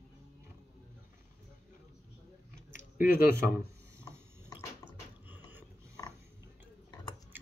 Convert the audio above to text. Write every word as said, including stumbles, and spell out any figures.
I jeden sam.